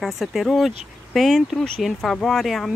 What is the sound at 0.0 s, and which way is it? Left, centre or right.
Speech, centre.